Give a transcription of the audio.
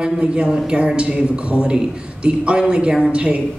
Only guarantee of equality, the only guarantee.